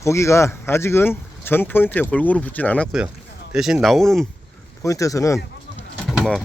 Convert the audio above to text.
고기가 아직은 전 포인트에 골고루 붙진 않았고요. 대신 나오는 포인트에서는 아마.